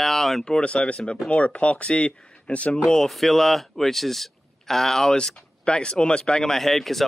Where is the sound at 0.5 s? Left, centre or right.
Left.